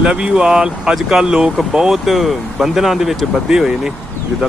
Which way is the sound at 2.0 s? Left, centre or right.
Centre.